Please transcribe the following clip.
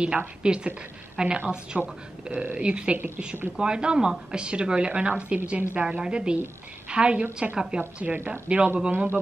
Bir tık hani az çok yükseklik düşüklük vardı ama aşırı böyle önemseyebileceğimiz değerlerde değil. Her yıl check-up yaptırırdı. Birol babamın.